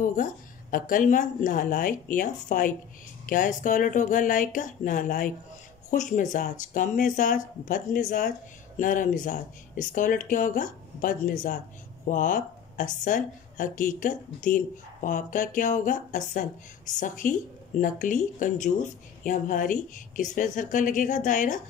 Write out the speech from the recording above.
होगा? अक्लमंद, नालायक या फ़ाइक। क्या इसका उलट होगा लायक का? नालायक। खुश मिजाज, कम मिजाज, बद मिजाज, नरम मिजाज। इसका उलट क्या होगा? बद मिजाज। ख्वाब, असल, हकीकत, दिन। ख्वाब का क्या होगा? असल। सखी, नकली, कंजूस या भारी। किस पे सर्कल लगेगा? दायरा।